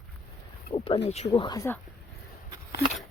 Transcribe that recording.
오빠네 주고 가서.